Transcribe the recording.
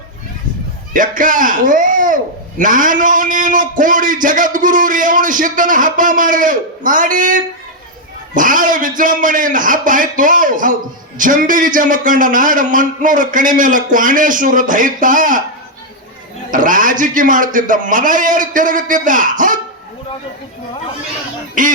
ಯಕ್ಕ, ಓ. ನಾನು ನೀನು ಕೂಡಿ ಜಗದ್ಗುರು ರೇವಣ ಸಿದ್ಧನ ಹಬ್ಬ ಮಾಡಿದೆವು. ಮಾಡಿ. ಬಹಳ ವಿಜೃಂಭಣೆಯಿಂದ ಹಬ್ಬ ಆಯ್ತು. ಹೌದು. ಜಂಬಿಗೆ ಜಮಖಂಡ ನಾಡ ಮಂಟ್ನೂರ ಕಣಿ ಮೇಲೆ ಕ್ವಾಣೇಶ್ವರ ದೈತ ರಾಜಕೀಯ ಮಾಡ್ತಿದ್ದ, ಮದ ಏರಿ ತಿರುಗುತ್ತಿದ್ದ. ಈ.